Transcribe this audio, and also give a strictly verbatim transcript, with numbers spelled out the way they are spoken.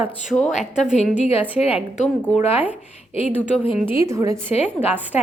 পাচ্ছ একটা ভেন্ডি গাছের একদম গোড়ায় এই দুটো ভেন্ডি ধরেছে গাছটা।